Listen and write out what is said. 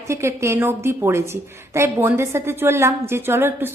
থেকে 10 অবধি পড়েছি। তাই বোনদের সাথে চললাম যে চলো একটু।